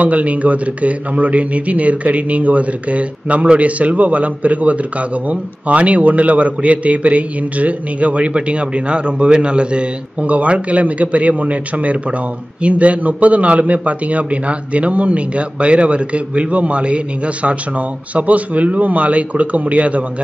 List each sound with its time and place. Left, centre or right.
0.0 s speech: right